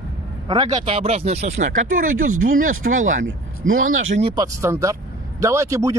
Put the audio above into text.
Рогатообразная сосна, которая идет с двумя стволами. Но она же не под стандарт. Давайте будем.